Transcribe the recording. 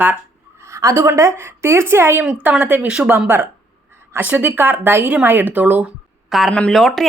അതുകൊണ്ട് തീർച്ചയായും ഇത്തവണത്തെ വിഷു ബമ്പർ അശ്വതിക്കാർ ധൈര്യമായി എടുത്തോളൂ. കാരണം ലോട്ടറി.